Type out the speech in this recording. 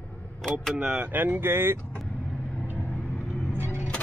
Open the end gate.